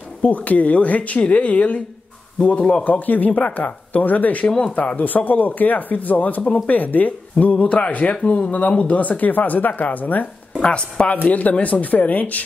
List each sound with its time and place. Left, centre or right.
0.2 s speech: left
4.5 s speech: centre
4.7 s speech: left
10.6 s speech: left